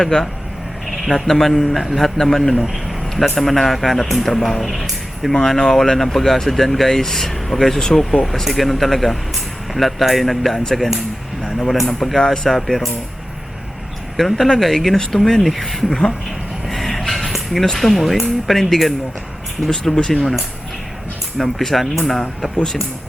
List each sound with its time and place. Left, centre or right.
0.0 s speech: centre
0.9 s speech: centre
5.3 s speech: centre
8.2 s speech: centre
12.2 s speech: centre
14.2 s speech: centre
16.6 s a sound: centre
17.7 s speech: centre
19.7 s speech: centre
21.3 s speech: centre